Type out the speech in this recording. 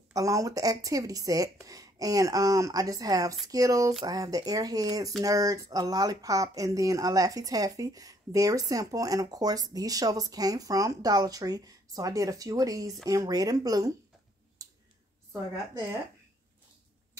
Along with the activity set. And I just have Skittles, I have the Airheads, Nerds, a lollipop, and then a Laffy Taffy. Very simple. And of course, these shovels came from Dollar Tree. So I did a few of these in red and blue. So I got that.